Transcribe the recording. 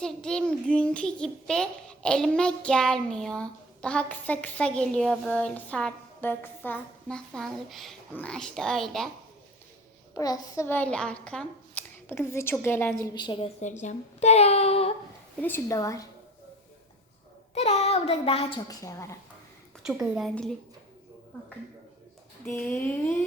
Getirdiğim günkü gibi elime gelmiyor. Daha kısa kısa geliyor böyle sert böyle kısa. Nasıl anlatırım? Ama işte öyle. Burası böyle arkam. Bakın size çok eğlenceli bir şey göstereceğim. Tada! Bir de şurada var. Tada! Burada daha çok şey var. Bu çok eğlenceli. Bakın.